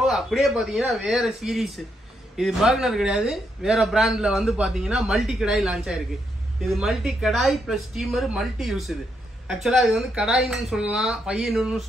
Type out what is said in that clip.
அப்படியே பார்த்தீங்கன்னா வேறு சீரீஸ், இது பர்கனர் கிடையாது, வேறு பிராண்டில் வந்து பார்த்தீங்கன்னா மல்டி கடாய் லான்ச் ஆயிருக்கு. இது மல்டி கடாய் plus steamer multi use. இது ஆக்சுவலாக இது வந்து கடாயின்னு சொல்லலாம், பையன்னு.